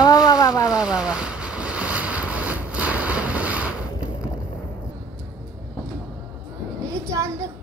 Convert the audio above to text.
वाह वाह वाह वाह वाह वाह। चांद।